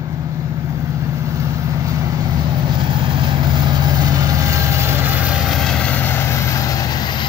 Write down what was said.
(no speech)